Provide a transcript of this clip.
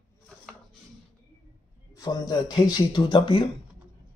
From the KC2W.